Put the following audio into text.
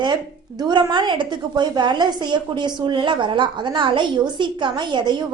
தூரமான இடத்துக்கு போய் வேலை செய்யக்கூடிய சூழ்நிலை வரலாம். அதனால யோசிக்காம எதையும்